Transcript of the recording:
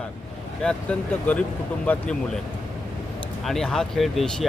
हे अत्यंत गरीब कुटुंबातली मुलं आहेत आणि हा खेळ देशी.